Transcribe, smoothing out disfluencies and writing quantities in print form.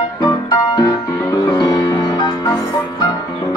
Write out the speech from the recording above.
(no speech)